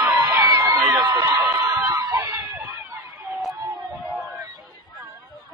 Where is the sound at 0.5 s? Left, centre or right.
Right.